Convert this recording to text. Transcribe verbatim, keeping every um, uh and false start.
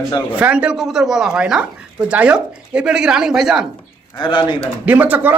Fantail কবুতর বলা হয় না। তো যাই হোক, এই পেয়ারটা কি রানিং ভাইজান? হ্যাঁ, রানিং রানিং। ডিম বাচ্চা করা।